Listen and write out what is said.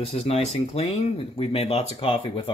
This is nice and clean. We've made lots of coffee with